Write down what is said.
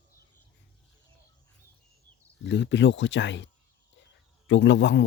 หรือเป็นโรคหัวใจ จงระวัง